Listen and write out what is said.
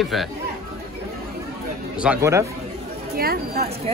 Is that good, Ev? Yeah, that's good.